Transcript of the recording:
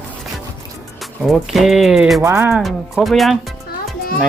โอเค วางครบหรือยัง ครบแล้ว ไหน